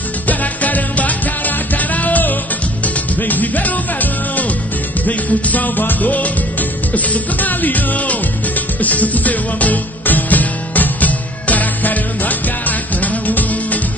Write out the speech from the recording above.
Cara, caramba, cara, cara, oh. Vem viver o verão, vem pro Salvador. Eu sou camaleão, eu sou teu amor. Cara, caramba, cara, cara, oh.